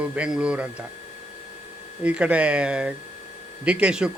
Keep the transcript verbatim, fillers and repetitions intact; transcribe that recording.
ಬೆಂಗಳೂರು ಅಂತ. ಈ ಕಡೆ ಡಿ ಕೆ ಶಿವಕುಮಾರ್.